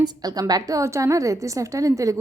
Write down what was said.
Welcome back to our channel Revathi's lifestyle in Telugu.